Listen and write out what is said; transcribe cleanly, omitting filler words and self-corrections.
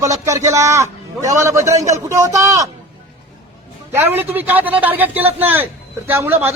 बलात्कार केला, त्यावेळेला बजरंग दल कुठे होता? त्यावेळी तुम्ही काय त्यांना टार्गेट केलं नाही? तर त्यामुळे माझं.